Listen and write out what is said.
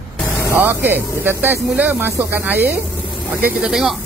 Okey, kita test mula masukkan air. Okey, kita tengok.